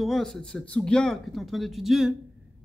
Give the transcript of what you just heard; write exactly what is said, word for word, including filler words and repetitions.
Torah, cette, cette sougia que tu es en train d'étudier.